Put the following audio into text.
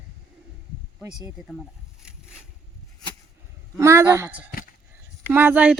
पैसे येते तुम्हाला. माझा? कामाचे. माझा.